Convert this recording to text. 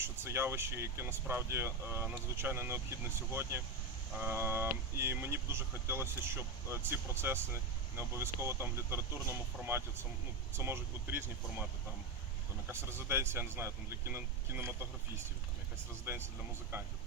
Що це явище, яке насправді надзвичайно необхідне сьогодні. І мені б дуже хотілося, щоб ці процеси не обов'язково там в літературному форматі, це, ну, це можуть бути різні формати, там якась резиденція, я не знаю, там для кінематографістів, там якась резиденція для музикантів.